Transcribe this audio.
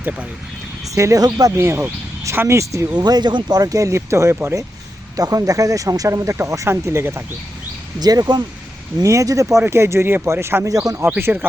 পারে। ছেলে হোক বা মেয়ে হোক, স্বামী স্ত্রী উভয়ে যখন পরকীয়ায় লিপ্ত হয়ে পড়ে, তখন দেখা যায় সংসারের মধ্যে একটা অশান্তি লেগে থাকে। যেরকম মেয়ে যদি পরকীয়ায় জড়িয়ে পড়ে, স্বামী যখন অফিসের।